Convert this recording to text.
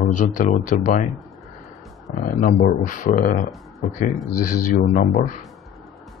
Horizontal wind turbine, number of okay, this is your number.